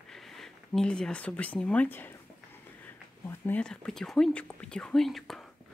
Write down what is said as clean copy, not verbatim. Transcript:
Нельзя особо снимать. Вот, но я так потихонечку, потихонечку.